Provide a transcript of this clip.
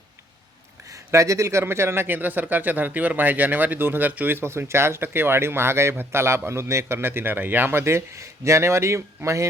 राज्यातील कर्मचाऱ्यांना केंद्र सरकारच्या धर्तीवर जानेवारी 2024पासून 4% वाढीव महागाई भत्ता लाभ अनुज्ञेय करण्यात येणार आहे. यामध्ये जानेवारी.